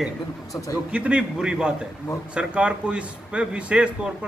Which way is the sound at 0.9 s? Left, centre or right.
Centre.